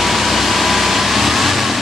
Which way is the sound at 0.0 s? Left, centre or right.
Centre.